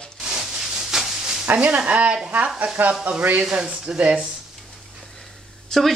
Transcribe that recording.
I'm gonna add half a cup of raisins to this. So we